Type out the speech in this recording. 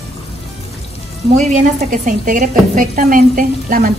Muy bien hasta que se integre perfectamente la mantequilla.